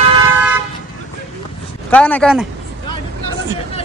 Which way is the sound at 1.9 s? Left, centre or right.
Centre.